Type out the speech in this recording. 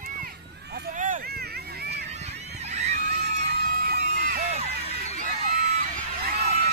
Masuk, El.